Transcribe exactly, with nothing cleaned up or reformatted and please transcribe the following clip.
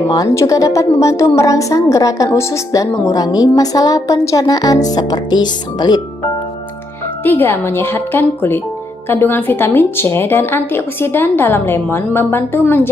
Lemon juga dapat membantu merangsang gerakan usus dan mengurangi masalah pencernaan seperti sembelit. tiga. Menyehatkan kulit. Kandungan vitamin C dan antioksidan dalam lemon membantu menjaga